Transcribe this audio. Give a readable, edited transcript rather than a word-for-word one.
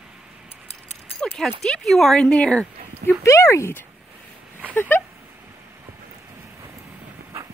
Look how deep you are in there. You're buried.